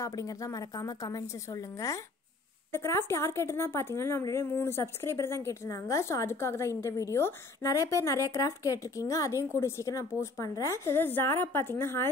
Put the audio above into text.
அப்படிங்கிறத மறக்காமல் கமெண்ட்ஸை சொல்லுங்கள். இந்த கிராஃப்ட் யார் கேட்டிருந்தா பார்த்தீங்கன்னா நம்மளுடைய 3 சப்ஸ்கிரைபர் தான் கேட்டிருந்தாங்க. ஸோ அதுக்காக தான் இந்த வீடியோ. நிறைய பேர் நிறைய கிராஃப்ட் கேட்டிருக்கீங்க, அதையும் கூட சீக்கிரம் நான் போஸ்ட் பண்ணுறேன். இது ஜாரா பார்த்தீங்கன்னா ஹாய்.